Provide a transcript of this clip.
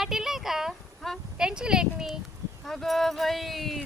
पाटील नाही का? हा. त्यांची लेक मी. अगं बाई.